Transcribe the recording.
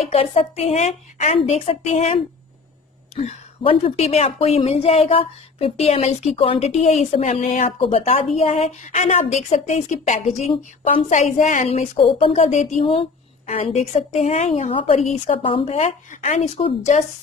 कर सकते हैं। एंड देख सकते हैं 150 में आपको ये मिल जाएगा। 50 ml की क्वांटिटी है, इस समय हमने आपको बता दिया है। एंड आप देख सकते हैं इसकी packaging pump size है। एंड मैं इसको ओपन कर देती हूँ एंड देख सकते हैं यहाँ पर ये इसका पंप है। एंड इसको जस्ट